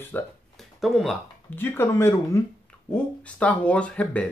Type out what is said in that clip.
Isso daí. Então vamos lá. Dica número 1, o Star Wars Rebellion.